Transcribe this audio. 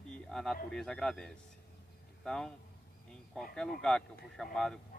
A natureza agradece. Então, em qualquer lugar que eu for chamado.